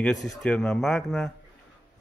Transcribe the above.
Cisterna magna.